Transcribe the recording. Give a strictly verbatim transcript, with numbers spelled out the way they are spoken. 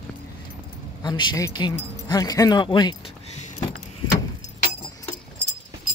I'm shaking. I cannot wait.